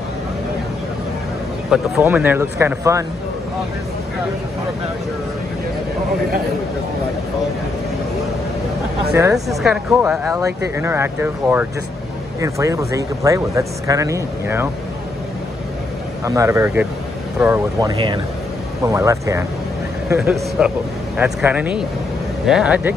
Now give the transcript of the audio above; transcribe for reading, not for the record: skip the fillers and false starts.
But the foam in there looks kind of fun. See, this is kind of cool. I like the interactive or just inflatables that you can play with. That's kind of neat, you know? I'm not a very good thrower with one hand, with my left hand. So that's kind of neat. Yeah, I dig.